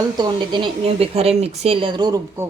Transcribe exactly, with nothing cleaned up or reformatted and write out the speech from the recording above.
ತೊಗೊಂಡಿದ್ದೀನಿ. ನೀವು ಬೇಕಾದ್ರೆ ಮಿಕ್ಸಿಯಲ್ಲಾದರೂ ರುಬ್ಕೋ.